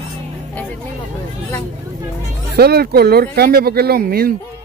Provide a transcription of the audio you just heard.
Es el mismo, pero es blanco. Solo el color cambia porque es lo mismo.